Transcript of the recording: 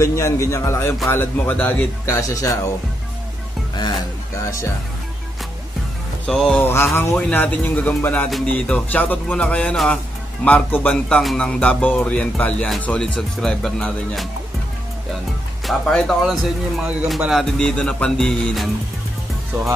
Ganyan, ganyan kalaki yung palad mo kadagit. Kasya siya, oh. Ayan, kasya. So, hahanguin natin yung gagamba natin dito. Shoutout muna kay ano Marco Bantang ng Davao Oriental yan. Solid subscriber natin yan. Yan. Papakita ko lang sa inyo yung mga gagamba natin dito na pandiinan. So,